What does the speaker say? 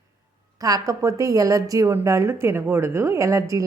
కాకపోతే ఎలర్జీ ఉండాళ్ళు తినకూడదు. ఎలర్జీ.